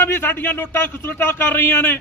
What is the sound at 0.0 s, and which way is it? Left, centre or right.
A man's voice, left.